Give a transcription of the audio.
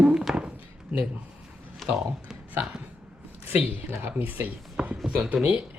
1 2 3 4นะครับ มี 4 ส่วนตัวนี้